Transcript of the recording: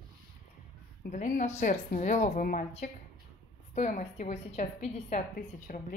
Длинношерстный лиловый мальчик. Стоимость его сейчас 50 тысяч рублей.